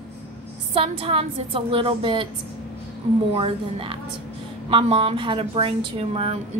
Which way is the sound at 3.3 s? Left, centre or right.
Right.